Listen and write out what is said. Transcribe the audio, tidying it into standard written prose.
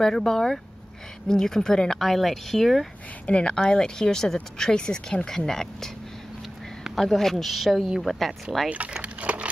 Spreader bar. Then you can put an eyelet here and an eyelet here so that the traces can connect. I'll go ahead and show you what that's like.